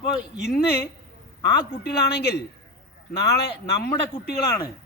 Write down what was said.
അപ്പോൾ ഇന്ന് ആ കുട്ടികളാണെങ്കിൽ നാളെ നമ്മുടെ കുട്ടികളാണ്.